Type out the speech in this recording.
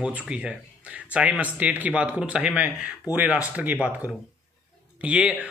हो चुकी है, चाहे मैं स्टेट की बात करूं, चाहे मैं पूरे राष्ट्र की बात करूं। ये।